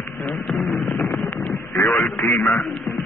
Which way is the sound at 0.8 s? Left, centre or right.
Left.